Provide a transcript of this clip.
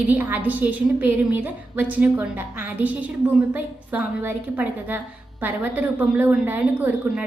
ఇది ఆదిశేషుని పేరు మీద వచ్చిన కొండ. ఆదిశేషుడు భూమిపై స్వామివారికి పడకగా పర్వత రూపంలో ఉండాలని కోరుకున్నాడు.